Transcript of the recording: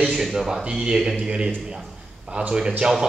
以选择把第一列跟第二列怎么样，把它做一个交换。